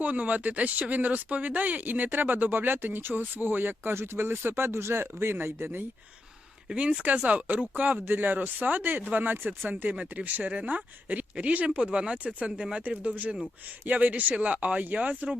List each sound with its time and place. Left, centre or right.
0.0 s speech: right
6.7 s speech: right
9.6 s speech: right